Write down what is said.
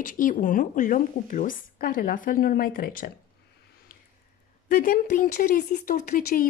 I1 îl luăm cu plus, care la fel nu-l mai trecem. Vedem prin ce rezistor trece.